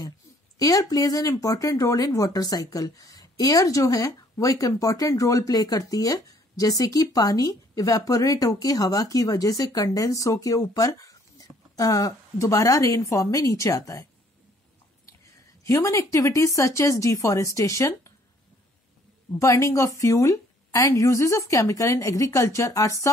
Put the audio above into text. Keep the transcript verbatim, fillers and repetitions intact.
Air plays an important role in water cycle. Air जो है वो एक important role play करती है, जैसे कि पानी इवेपोरेट होके हवा की वजह से कंडेंस होके ऊपर दोबारा रेन फॉर्म में नीचे आता है। Human activities such as deforestation, burning of fuel and uses of chemical in agriculture are some.